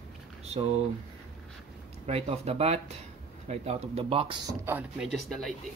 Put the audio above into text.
So right off the bat, right out of the box, let me adjust the lighting.